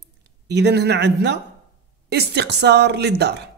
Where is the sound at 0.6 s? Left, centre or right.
Right.